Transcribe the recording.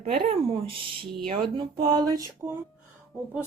Беремо ще одну паличку, опускаємо.